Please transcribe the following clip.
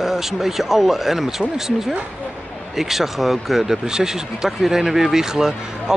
Zo'n beetje alle animatronics doen het weer. Ik zag ook de prinsesjes op de tak weer heen en weer wiggelen.